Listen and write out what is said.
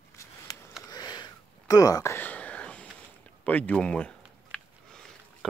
Так, пойдем мы.